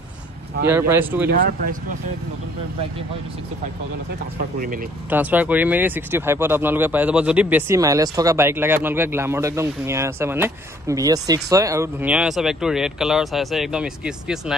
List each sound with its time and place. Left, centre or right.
0.7 s speech: centre
1.3 s speech: right
5.1 s speech: centre